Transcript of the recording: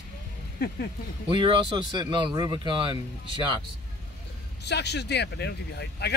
Well, you're also sitting on Rubicon shocks. Shocks just dampen. They don't give you height. I got.